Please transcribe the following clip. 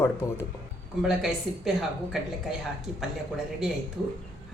ನೋಡ್ಬೋದು. ಕುಂಬಳಕಾಯಿ ಸಿಪ್ಪೆ ಹಾಗೂ ಕಡಲೆಕಾಯಿ ಹಾಕಿ ಪಲ್ಯ ಕೂಡ ರೆಡಿ ಆಯಿತು.